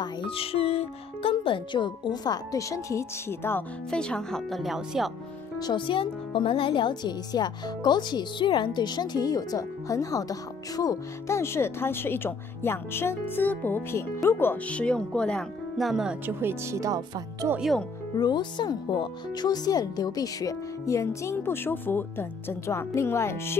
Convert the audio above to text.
白吃，根本就无法对身体起到非常好的疗效。首先，我们来了解一下，枸杞虽然对身体有着很好的好处，但是它是一种养生滋补品，如果食用过量，那么就会起到反作用，如上火、出现流鼻血、眼睛不舒服等症状。另外，需